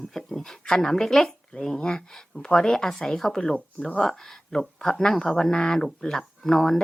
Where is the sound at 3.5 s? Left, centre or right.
Left.